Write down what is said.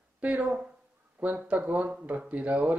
Pero cuenta con respiradores.